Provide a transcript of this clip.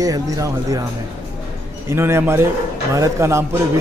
ये हल्दीराम हल्दीराम है। इन्होंने हमारे भारत का नाम पूरे।